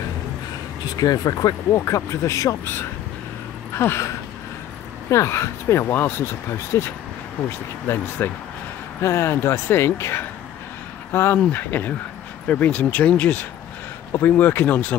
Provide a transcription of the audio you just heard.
Just going for a quick walk up to the shops. Now, it's been a while since I posted. Where's the lens thing? And I think, you know, there have been some changes. I've been working on some.